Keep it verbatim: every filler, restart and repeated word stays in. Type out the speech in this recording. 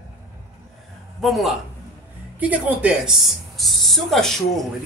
Vamos lá. O que que acontece? Seu cachorro, ele